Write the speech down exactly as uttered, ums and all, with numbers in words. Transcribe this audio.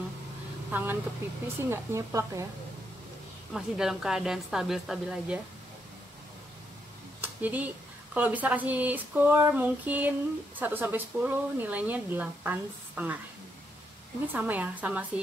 Tangan ke pipi sih nggak nyeplak ya, masih dalam keadaan stabil-stabil aja. Jadi kalau bisa kasih skor mungkin satu sampai sepuluh nilainya delapan setengah. Mungkin sama ya sama si.